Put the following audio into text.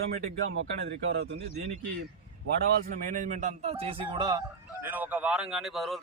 ఆటోమేటిక్గా మొక్క అనేది రికవర్ అవుతుంది. దీనికి వాడవలసిన మేనేజ్మెంట్ అంతా చేసి కూడా నేను ఒక వారం కానీ 10 రోజుల.